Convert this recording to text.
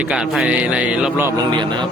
ยากาศภายในรอบๆโรงเรียนนะครับ